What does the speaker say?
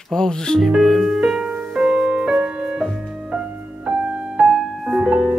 Паузу снимаем.